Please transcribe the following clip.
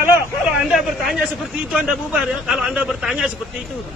Kalau Anda bertanya seperti itu, Anda bubar ya. Kalau Anda bertanya seperti itu.